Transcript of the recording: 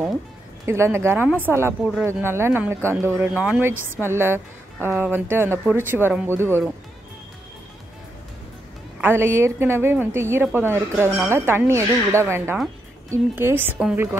இதில் அந்த கரம் மசாலா போடுறதுனால நம்மளுக்கு அந்த ஒரு நான்வெஜ் ஸ்மெல்லை வந்துட்டு அந்த பொரிச்சு வரும்போது வரும். அதில் ஏற்கனவே வந்துட்டு ஈரப்பதம் இருக்கிறதுனால தண்ணி எதுவும் விட வேண்டாம். இன்கேஸ் உங்களுக்கு.